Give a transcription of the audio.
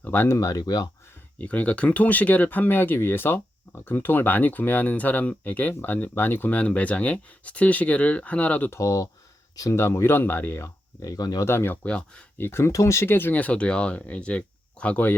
맞는 말이고요. 그러니까 금통 시계를 판매하기 위해서 금통을 많이 구매하는 사람에게 많이 구매하는 매장에 스틸 시계를 하나라도 더 준다, 뭐 이런 말이에요. 네, 이건 여담이었고요. 이 금통 시계 중에서도요, 이제 과거에